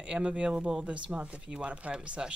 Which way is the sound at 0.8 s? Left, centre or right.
Right.